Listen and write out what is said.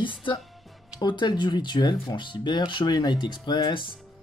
Hôtel du Rituel pour Ange Cyber, Chevalier Night Express.